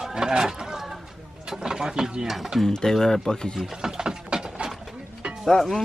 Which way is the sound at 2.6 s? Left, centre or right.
Centre.